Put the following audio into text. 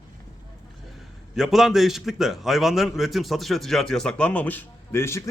Yapılan değişiklikle hayvanların üretim, satış ve ticareti yasaklanmamış, değişiklik